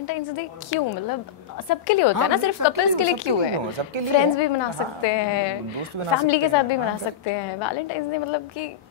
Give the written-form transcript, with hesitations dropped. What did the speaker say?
Valentine's day क्यों, मतलब सबके लिए होता है ना, सिर्फ कपल्स के लिए क्यों है? सबके लिए। फ्रेंड्स भी मना सकते हैं, फैमिली के साथ भी मना सकते हैं। वैलेंटाइंस डे मतलब कि।